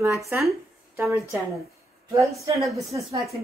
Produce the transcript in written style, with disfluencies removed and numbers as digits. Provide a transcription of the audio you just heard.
Maths and Tamil channel. 12th standard business maths.